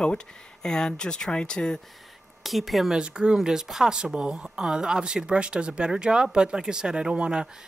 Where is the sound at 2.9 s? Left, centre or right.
Centre.